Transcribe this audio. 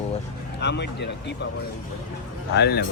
આમ જ જરાક ટીપા પડે ઉપર. હાલ ને.